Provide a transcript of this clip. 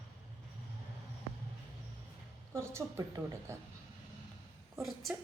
കുറച്ച് ഉപ്പിട്ട് കൊടുക്കാം. കുറച്ച്.